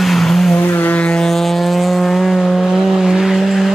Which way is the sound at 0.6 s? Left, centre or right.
Left.